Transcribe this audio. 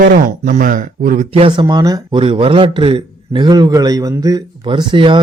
வாரம் நம்ம ஒரு வித்தியாசமான ஒரு வரலாற்று நிகழ்வுகளை வரிசையாக.